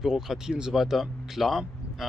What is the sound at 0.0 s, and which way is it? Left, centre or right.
A man's voice, centre.